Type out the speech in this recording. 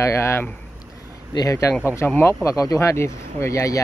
Đi theo chân Phong 61 bà con chú ha, đi dài dài.